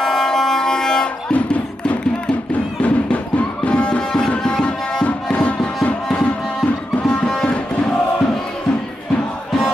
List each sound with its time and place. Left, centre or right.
0.0 s a sound: centre
1.3 s music: left
5.0 s music: left